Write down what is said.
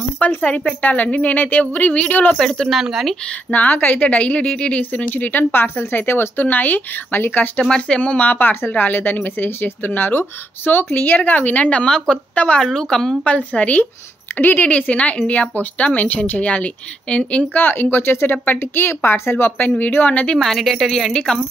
Compulsory పెట్టాలండి. నేనైతే every వీడియోలో పెడుతున్నాను, కానీ నాకైతే డైలీ డిటీడీసీ నుంచి రిటర్న్ పార్సల్స్ అయితే వస్తున్నాయి. మళ్ళీ కస్టమర్స్ ఏమో మా పార్సల్ రాలేదని మెసేజ్ చేస్తున్నారు. సో క్లియర్గా వినండి అమ్మా, కొత్త వాళ్ళు కంపల్సరీ డిటీడీసీనా ఇండియా పోస్టా మెన్షన్ చేయాలి. ఇంకొచ్చేసేటప్పటికి parcel open video అన్నది మ్యాండేటరీ అండి.